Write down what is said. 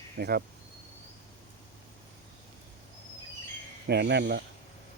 นะครับ เนี่ยแน่นละ